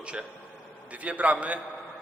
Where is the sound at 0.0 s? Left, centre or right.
Centre.